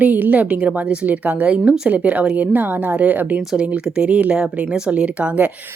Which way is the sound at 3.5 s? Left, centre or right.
Right.